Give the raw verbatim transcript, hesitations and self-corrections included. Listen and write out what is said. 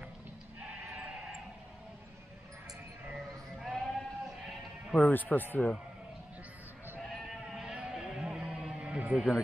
What are we supposed to do? If they're gonna